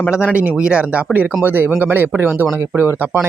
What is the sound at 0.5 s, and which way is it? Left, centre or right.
Speech, centre.